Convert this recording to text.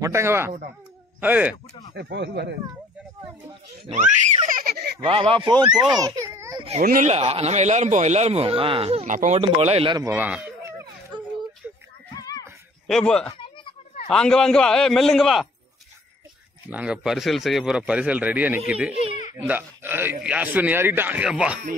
மொட்டைங்க வா. வா வா, போவோம் போவோம். ஒன்றும் இல்லை, நம்ம எல்லாரும் போவோம், எல்லாரும் போவோம். அப்பா மட்டும் போகல, எல்லாரும் போவாங்க. ஏ போ, அங்க வா, அங்க வா, ஏ மெல்லுங்க வா. நாங்க பரிசல் செய்ய போற பரிசல் ரெடியா நிக்குது. இந்த யாஸ்வின் ஏறிட்டான். அப்பா.